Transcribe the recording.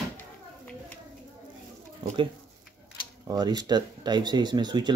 Okay, और इस type से इसमें स्विच।